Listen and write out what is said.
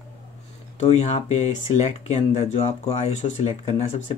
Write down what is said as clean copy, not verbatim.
तो यहाँ पे सिलेक्ट के अंदर जो आपको ISO select करना है, सबसे